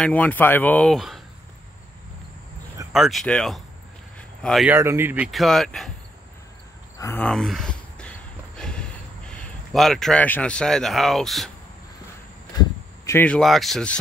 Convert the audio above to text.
9150 Archdale. Yard will need to be cut. A lot of trash on the side of the house. Change the locks to the